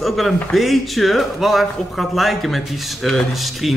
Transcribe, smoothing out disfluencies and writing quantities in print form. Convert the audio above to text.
Ook wel een beetje waar het op gaat lijken met die screen.